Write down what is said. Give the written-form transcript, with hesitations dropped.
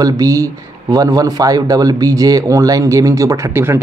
B 115 BBJ online gaming के ऊपर 30%